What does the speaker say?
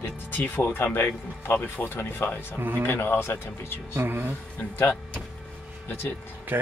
The T4 will come back probably 425, something, depending on outside temperatures. And done. That's it.